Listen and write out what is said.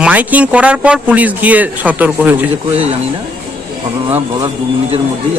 Miking করার পর police গিয়ে সতর্ক হয়েছে। অভিযোগ করেছে জানি না, ঘটনা বলার 2 মিনিটের মধ্যেই।